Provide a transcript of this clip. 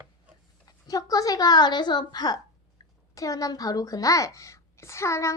혁거세가 알에서 태어난 바로 그날 사랑.